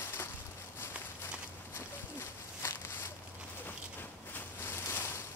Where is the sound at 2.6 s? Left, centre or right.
Left.